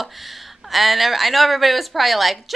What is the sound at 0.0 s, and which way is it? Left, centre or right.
Speech, centre.